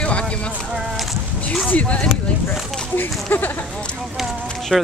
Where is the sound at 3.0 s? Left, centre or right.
Left.